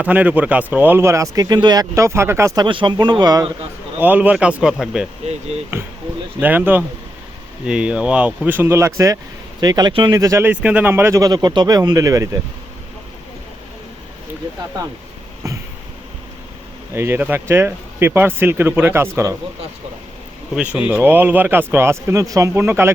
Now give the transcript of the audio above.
কাতানের উপর কাজ করা অল ওভার। আজকে কিন্তু একটাও ফাঁকা কাজ থাকবে, সম্পূর্ণ অল ওভার কাজ করা থাকবে। এই যে পরলে দেখেন তো, জি ওয়াও, খুবই সুন্দর লাগছে। সেই কালেকশন নিতে চাইলে স্ক্রিনের নাম্বারে যোগাযোগ করতে হবে হোম ডেলিভারিতে। এই যে কাতান। এই যে এটা থাকছে পেপার সিল্কের উপরে কাজ করা, উপর কাজ করা, খুবই সুন্দর, অল ওভার কাজ করা। আজকে কিন্তু সম্পূর্ণ কালেকশন।